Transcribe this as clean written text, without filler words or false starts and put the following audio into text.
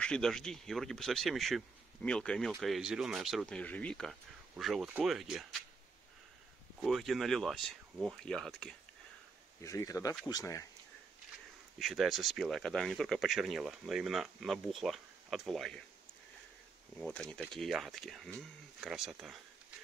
Шли дожди, и вроде бы совсем еще мелкая-мелкая зеленая абсолютно ежевика уже вот кое-где налилась. Во, ягодки. Ежевика тогда вкусная и считается спелая, когда она не только почернела, но именно набухла от влаги. Вот они такие ягодки. Красота.